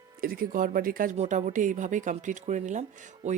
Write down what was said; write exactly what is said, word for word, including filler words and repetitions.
এদিকে ঘর বাড়ির কাজ মোটামুটি এইভাবেই কমপ্লিট করে নিলাম। ওই।